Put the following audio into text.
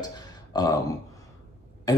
And